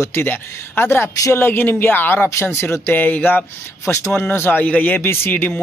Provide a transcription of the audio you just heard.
ಗೊತ್ತಿದೆ. ಆದರೆ ಅಫಿಷಿಯಲ್ ಆಗಿ ನಿಮಗೆ 6 ಆಪ್ಷನ್ಸ್ ಇರುತ್ತೆ. ಈಗ ಫಸ್ಟ್ ಒನ್ ಈಗ ABCD.